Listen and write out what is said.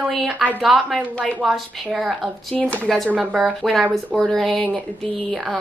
I got my Lightwash pair of jeans. If you guys remember when I was ordering the